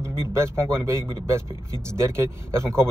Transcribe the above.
He can be the best point guard in the NBA. He can be the best pick. If he just dedicated, that's when Kobe.